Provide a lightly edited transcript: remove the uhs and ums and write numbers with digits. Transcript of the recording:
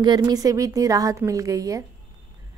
गर्मी से भी इतनी राहत मिल गई है।